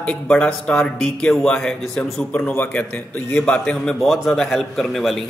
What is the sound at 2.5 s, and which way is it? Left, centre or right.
A man's voice, left.